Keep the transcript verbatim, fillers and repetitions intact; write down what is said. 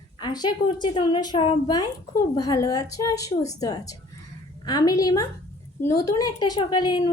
আশা করছি তোমরা সবাই খুব ভালো আছো আর সুস্থ আছো। আমি লিমা, নতুন একটা সকালে।